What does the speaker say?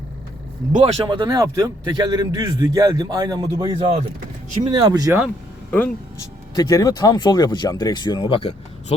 Bu aşamada ne yaptım? Tekerlerim düzdü. Geldim, aynamı duba hizaladım. Şimdi ne yapacağım? Ön tekerimi tam sol yapacağım direksiyonumu. Bakın. Sol.